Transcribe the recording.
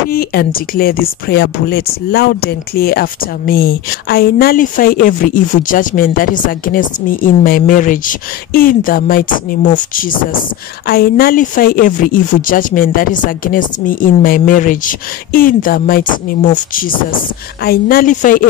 And declare this prayer bullet loud and clear after me. I nullify every evil judgment that is against me in my marriage, in the mighty name of Jesus. I nullify every evil judgment that is against me in my marriage, in the mighty name of Jesus. I nullify